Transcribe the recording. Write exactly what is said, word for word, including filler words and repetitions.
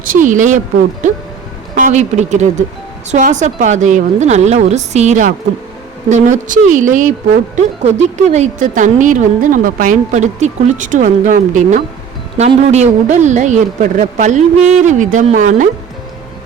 நொச்சி இலையை போட்டு ஆவி பிடிக்கிறது சுவாச பாதையை வந்து நல்ல ஒரு சீராக்கும். இந்த நொச்சி இலையை போட்டு கொதிக்க வைத்த தண்ணீர் வந்து நம்ம பயன்படுத்தி குளிச்சுட்டு வந்தோம் அப்படின்னா நம்மளுடைய உடலில் ஏற்படுற பல்வேறு விதமான.